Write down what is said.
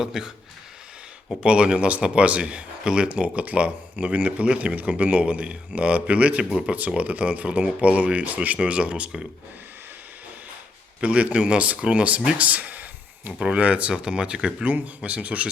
Опалення у нас на базі пелетного котла. Ну, він не пелетний, він комбінований. На пелеті буде працювати та на твердому паливі з ручною загрузкою. Пелетний у нас Kronos Mix. Управляється автоматикою Plum.